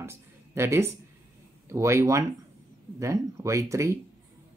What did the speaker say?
That is y1, then y3.